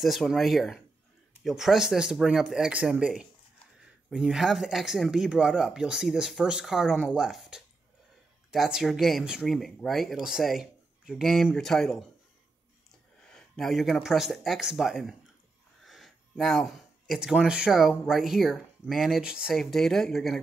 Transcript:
This one right here. You'll press this to bring up the XMB. When you have the XMB brought up, you'll see this first card on the left. That's your game streaming, right? It'll say your game, your title. Now you're going to press the X button. Now it's going to show right here, manage save data. You're going to